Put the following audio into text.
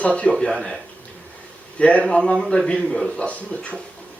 Fırsatı yok yani. Değerin anlamını da bilmiyoruz. Aslında çok.